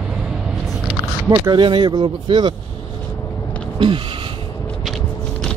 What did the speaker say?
Might go down here a little bit further.